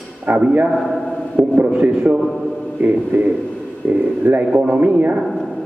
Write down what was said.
Había un proceso, la economía.